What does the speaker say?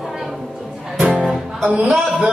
Another.